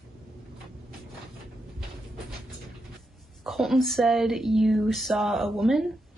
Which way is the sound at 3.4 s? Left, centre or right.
Centre.